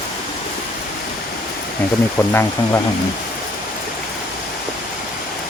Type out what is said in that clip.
นี่ก็มีคนนั่งข้างล่าง